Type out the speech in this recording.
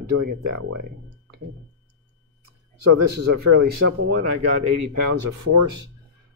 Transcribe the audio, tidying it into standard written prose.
Doing it that way. Okay. So this is a fairly simple one. I got 80 pounds of force.